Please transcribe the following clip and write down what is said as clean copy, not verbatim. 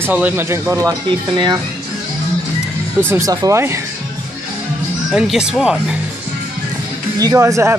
So I'll leave my drink bottle up here for now. Put some stuff away. And guess what? You guys are at